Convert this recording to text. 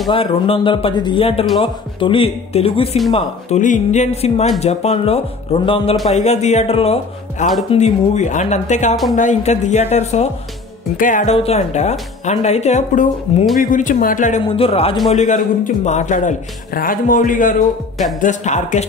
210 థియేటర్లో తొలి తెలుగు సినిమా, తొలి ఇండియన్ సినిమా జపాన్లో 200 పైగా థియేటర్లో ఆడుతుంది ఈ మూవీ. అండ్ అంతేకాకుండా ఇంకా థియేటర్స్ ఇంకా యాడ్ అవుతాయంట. అండ్ అయితే ఇప్పుడు మూవీ గురించి మాట్లాడే ముందు రాజమౌళి గారి గురించి మాట్లాడాలి. రాజమౌళి గారు పెద్ద స్టార్ కాస్ట్.